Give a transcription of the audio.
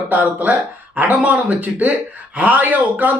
வட்டாரத்தில் அடமானம் வச்சுட்டு ஹாயா உட்காந்து.